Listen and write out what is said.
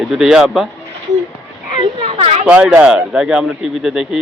এই দুটো ইয়া আব্বা স্পাইডার, যাকে আমরা টিভিতে দেখি।